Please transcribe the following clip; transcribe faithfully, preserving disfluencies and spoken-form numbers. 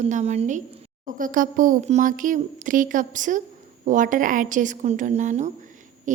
ఉందామండి. ఒక cup ఉప్మాకి three cups water add చేసుకుంటున్నాను.